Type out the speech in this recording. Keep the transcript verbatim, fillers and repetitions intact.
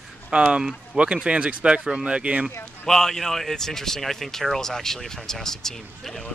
Um, what can fans expect from that game? Well, you know, it's interesting. I think Carroll's actually a fantastic team. You know,